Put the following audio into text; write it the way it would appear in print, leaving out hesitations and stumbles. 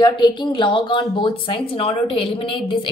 We are taking log on both sides in order to eliminate this